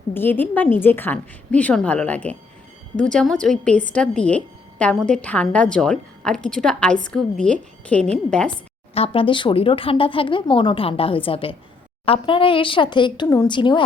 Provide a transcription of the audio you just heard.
দিয়ে দিন বা নিজে খান, ভীষণ ভালো লাগে। 2 চামচ ওই পেস্টটা দিয়ে তার মধ্যে ঠান্ডা জল আর কিছুটা আইস কিউব দিয়ে খেয়ে নিন, ব্যাস আপনাদের শরীরও ঠান্ডা থাকবে, মনও ঠান্ডা হয়ে যাবে। আপনারা এর সাথে একটু নুন চিনিও।